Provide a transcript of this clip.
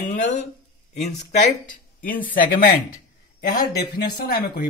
Angle inscribed in segment, ଏହାର definition ଆମେ କହିବା।